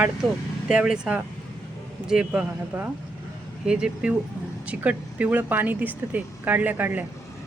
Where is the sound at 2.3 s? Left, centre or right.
Right.